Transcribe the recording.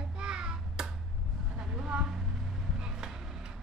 Bye. Anh làm vui không?